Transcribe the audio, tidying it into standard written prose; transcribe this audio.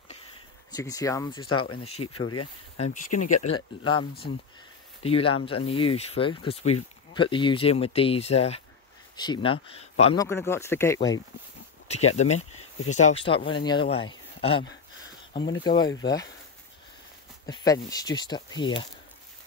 As you can see, I'm just out in the sheep field again. I'm just going to get the lambs and the ewe lambs and the ewes through, because we've put the ewes in with these sheep now. But I'm not going to go up to the gateway to get them in, because they'll start running the other way. I'm going to go over the fence just up here.